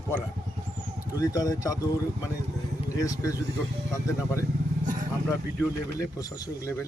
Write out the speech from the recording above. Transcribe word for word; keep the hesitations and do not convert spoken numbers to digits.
করা যদি তাদের চাদর মানে ড্রেস ফ্রেস যদি কেউ টানতে না পারে, আমরা বিডিও লেভেলে, প্রশাসনিক লেভেলে।